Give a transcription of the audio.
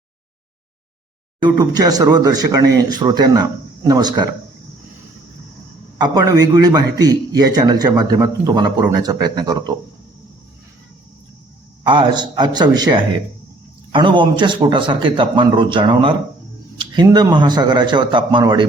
यूट्यूबच्या सर्व दर्शक आणि श्रोत्यांना नमस्कार. आपण वेगवेगळी माहिती या चॅनलच्या माध्यमातून तुम्हाला पुरवण्याचा प्रयत्न करतो. आजचा विषय आहे, अणुबॉम्बच्या स्फोटासारखे तापमान रोज जाणवणार, हिंद महासागराच्या तापमानवाढी.